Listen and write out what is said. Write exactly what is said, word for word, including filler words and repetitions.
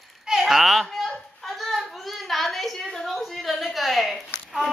哎，好。他真的不是拿那些的东西的那个哎。